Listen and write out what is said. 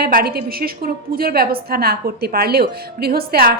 বাড়িতে বিশেষ কোনো পুজোর ব্যবস্থা না করতে পারলেও গৃহস্থে।